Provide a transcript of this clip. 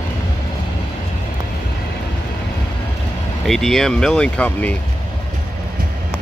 ADM Milling Company.